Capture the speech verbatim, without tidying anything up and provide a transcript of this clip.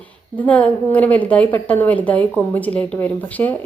ഇത് ഇങ്ങനെ വലുതായി പെട്ടെന്ന് വലുതായി കൊമ്പും ചില്ലയായിട്ട് വരും. പക്ഷേ.